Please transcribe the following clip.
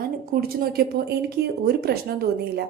ഞാൻ കുടിച്ചു നോക്കിയപ്പോൾ എനിക്ക് ഒരു പ്രശ്നവും തോന്നിയില്ല.